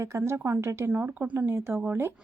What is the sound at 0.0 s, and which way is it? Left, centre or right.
A woman's voice, right.